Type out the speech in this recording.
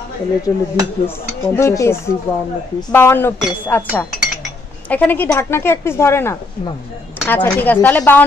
তাহলে এটা হলো 2 piece, 2 piece, 52 piece. 52 piece. আচ্ছা, এখানে কি ঢাকনাকে এক পিস ধরে না? না। আচ্ছা ঠিক আছে, তাহলে 52।